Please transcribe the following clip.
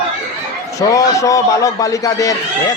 শ শ বালক বালিকাদের।